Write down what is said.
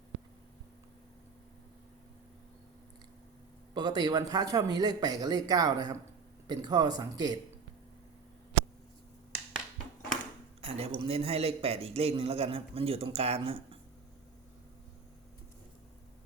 ปกติวันพระชอบมีเลข8กับเลข9นะครับ เป็นข้อสังเกต เดี๋ยวผมเน้นให้เลข8อีกเลขหนึ่งแล้วกันครับ มันอยู่ตรงกลางนะ